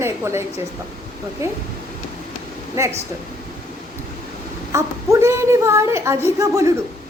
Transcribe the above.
ఎక్కువ లైక్ చేస్తాం. Okay, next, అప్పులేని వాడే అధిక బలుడు.